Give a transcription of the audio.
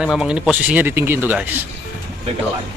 Memang ini posisinya ditinggiin tuh guys. Tuh.